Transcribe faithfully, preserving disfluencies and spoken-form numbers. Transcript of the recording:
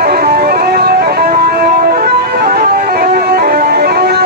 (no speech)